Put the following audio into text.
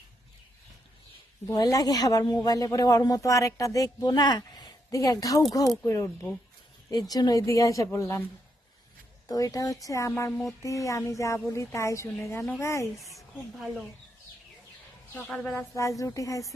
ভয় লাগে আবার মোবাইলে পরে ওর মতো আরেকটা দেখবো না, দেখে ঘাউ ঘাউ করে উঠবো, এর জন্য এদিকে এসে পড়লাম। তো এটা হচ্ছে আমার মতি, আমি যা বলি তাই শুনে, জানো গাইস, খুব ভালো। সকালবেলা স্লাইস রুটি খাইছে।